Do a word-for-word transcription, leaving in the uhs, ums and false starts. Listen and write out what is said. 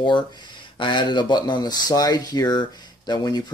I added a button on the side here that when you